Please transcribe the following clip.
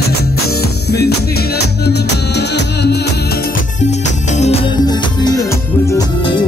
Mentiras nada más, puras mentiras fue.